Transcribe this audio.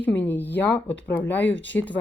Мені, я відправляю в четвер.